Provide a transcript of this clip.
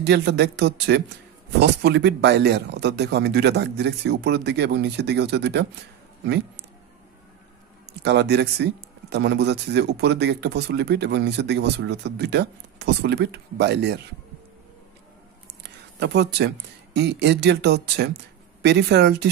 এইচডিএলটা দেখতে হচ্ছে phospholipid bilayer, অর্থাৎ দেখো আমি দুইটা দাগ দিয়ে রাখছি, উপরের দিকে এবং নিচের দিকে হচ্ছে দুইটা আমি কালার দিয়ে রাখছি, তার মানে বোঝাচ্ছি যে উপরের দিকে একটা ফসফোলিপিড এবং নিচের দিকে ফসফোলিপিড, অর্থাৎ দুইটা ফসফোলিপিড বাইলেয়ার। তারপর হচ্ছে এই এইচডিএলটা হচ্ছে পেরিফেরাল।